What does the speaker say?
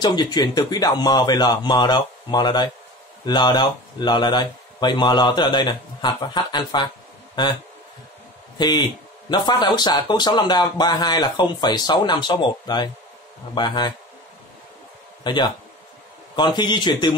Trong dịch chuyển từ quỹ đạo M về L, M đâu? M là đây. L đâu? L là đây. Vậy ML tức là đây này, H và H alpha. Ha. Thì nó phát ra bức xạ có bước sóng lambda 32 là 0,6561 đây, 32. Thấy chưa? Còn khi di chuyển từ